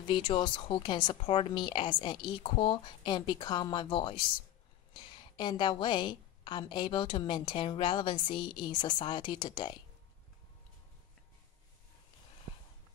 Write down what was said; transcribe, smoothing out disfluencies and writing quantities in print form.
Individuals who can support me as an equal and become my voice. And that way, I'm able to maintain relevancy in society today.